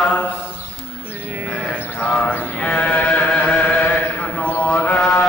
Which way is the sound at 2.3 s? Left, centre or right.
Left.